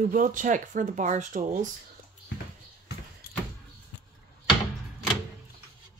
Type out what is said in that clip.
We will check for the bar stools.